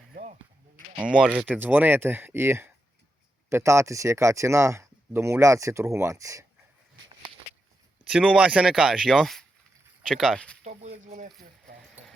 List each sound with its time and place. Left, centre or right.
0.9 s speech: centre
1.5 s speech: right
3.5 s speech: right
8.1 s speech: centre
8.8 s speech: centre
10.0 s speech: centre